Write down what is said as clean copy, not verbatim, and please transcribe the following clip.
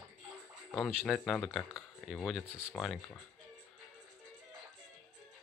Но начинать надо, как и водится, с маленького.